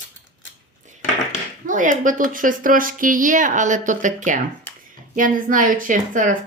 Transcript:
Ну, якби тут щось трошки є, але то таке. Я не знаю, чи зараз.